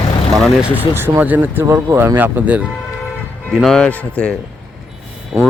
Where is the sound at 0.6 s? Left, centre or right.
Right.